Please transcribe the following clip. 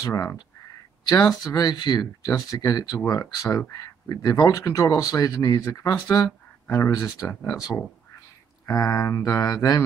Around. Just a very few, just to get it to work. So the voltage controlled oscillator needs a capacitor and a resistor, that's all. And then